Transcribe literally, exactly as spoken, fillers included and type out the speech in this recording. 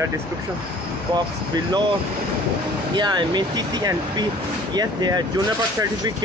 Description box below. Yeah, I mean C C N P. Yes, they are Juniper certificate.